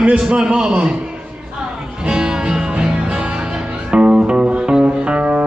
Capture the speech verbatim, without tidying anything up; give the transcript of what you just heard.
Miss my mama.